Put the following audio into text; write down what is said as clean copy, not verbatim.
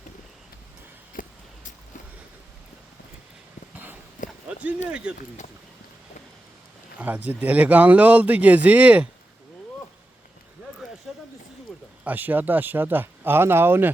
Hacı nereye getiriyorsun? Hacı delikanlı oldu gezi. Oh. Nerede? Aşağıdan mı sizi buradan? Aşağıda aşağıda. Aha o ne?